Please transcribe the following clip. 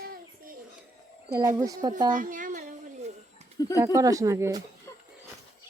তেলা গুছ পাতা তা করস নাকি?